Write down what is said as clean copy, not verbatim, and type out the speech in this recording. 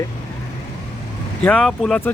ह्या पुलाचं.